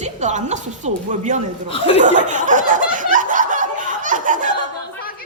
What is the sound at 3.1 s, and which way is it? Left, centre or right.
Snicker, right.